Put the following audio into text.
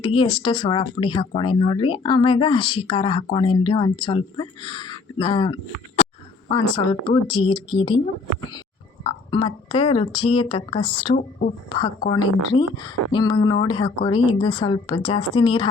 ಅಷ್ಟು ಸೋಡಾ ಪುಡಿ ಹಾಕ್ಕೊಂಡೇನಿ ನೋಡಿರಿ. ಆಮ್ಯಾಗ ಹಸಿ ಖಾರ ಹಾಕ್ಕೊಂಡೇನಿ ರೀ ಒಂದು ಸ್ವಲ್ಪ. ಒಂದು ಸ್ವಲ್ಪ ಜೀರಿಗೆ ರೀ. ಮತ್ತು ರುಚಿಗೆ ತಕ್ಕಷ್ಟು ಉಪ್ಪು ಹಾಕ್ಕೊಂಡೇನಿ ರೀ. ನಿಮಗೆ ನೋಡಿ ಹಾಕೋರಿ. ಇದು ಸ್ವಲ್ಪ ಜಾಸ್ತಿ ನೀರು.